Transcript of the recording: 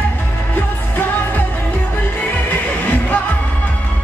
You're stronger than you believe. You are.